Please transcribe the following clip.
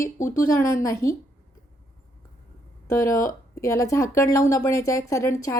उतू जाणार नाही. तर याला झाकण लावून आपण याच्या एक साधारण 4